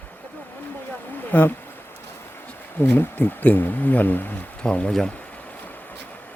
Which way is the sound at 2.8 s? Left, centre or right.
Left.